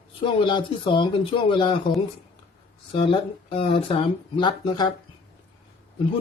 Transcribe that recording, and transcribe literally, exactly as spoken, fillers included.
ช่วงเวลาที่สองเป็นช่วงเวลาของ สหรัฐเอ่อสามรัฐนะครับ เป็นผู้